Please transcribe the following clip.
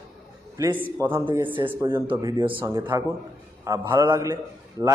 Please প্রথম থেকে শেষ পর্যন্ত ভিডিওর সঙ্গে থাকুন, আর ভালো লাগলে।